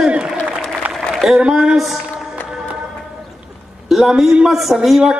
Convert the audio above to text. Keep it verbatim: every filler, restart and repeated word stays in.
Hermanos, la misma saliva.